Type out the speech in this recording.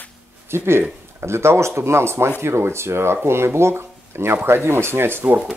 Теперь, для того, чтобы нам смонтировать оконный блок, необходимо снять створку.